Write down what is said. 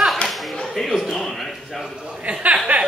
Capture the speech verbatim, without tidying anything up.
Pato's gone, right? He's out of the building.